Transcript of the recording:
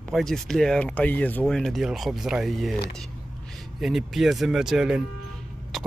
بغيتي سليعه نقية زوينة ديال الخبز راه هي هادي. يعني بياسه مثلا.